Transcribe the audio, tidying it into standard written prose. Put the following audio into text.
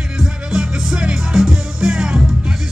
Had a lot to say. I get 'em now. I just